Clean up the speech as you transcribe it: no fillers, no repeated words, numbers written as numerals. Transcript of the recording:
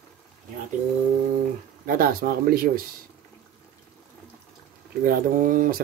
Yung ating gatas, mga kamalicious. Siguradong masarap.